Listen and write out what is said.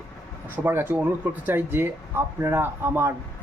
সবার কাছে অনুরোধ করতে চাই যে আপনারা আমার